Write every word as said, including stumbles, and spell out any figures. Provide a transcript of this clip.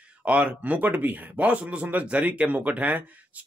और मुकुट भी हैं, बहुत सुंदर सुंदर जरी के मुकुट हैं।